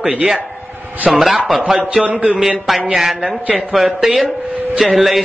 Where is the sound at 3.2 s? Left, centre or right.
Right.